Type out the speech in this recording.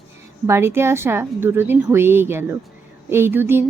বাড়িতে আসা দুটো দিন হয়েই গেল। এই দুদিন।